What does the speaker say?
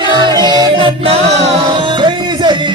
நானே நன்னா. செய் செய்.